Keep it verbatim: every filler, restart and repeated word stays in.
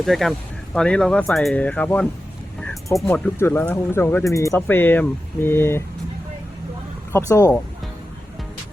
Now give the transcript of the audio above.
เจอกัน ตอนนี้เราก็ใส่คาร์บอน ครบหมดทุกจุดแล้วนะคุณผู้ชมก็จะมี subframe มี ครอบโซ่